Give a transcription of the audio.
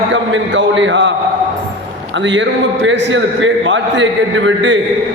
மின் கௌலிஹா, அந்த எறும்பு பேசி அந்த வார்த்தையை கேட்டுவிட்டு